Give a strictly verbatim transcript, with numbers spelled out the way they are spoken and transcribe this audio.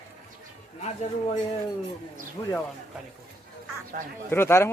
ના જરૂર હોય એ ઊભું રહેવાનું ખાલી. ધ્રુવ, તારે?